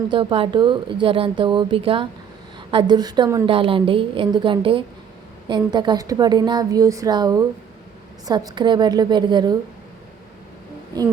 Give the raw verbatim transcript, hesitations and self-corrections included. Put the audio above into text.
తో పాటు జరంత ఓపిక, అదృష్టం ఉండాలండి. ఎందుకంటే ఎంత కష్టపడినా వ్యూస్ రావు, సబ్స్క్రైబర్లు పెరగరు.